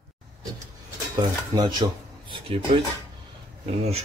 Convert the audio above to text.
Так, начал скипать. Немножко.